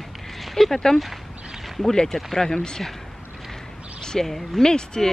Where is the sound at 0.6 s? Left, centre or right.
Centre.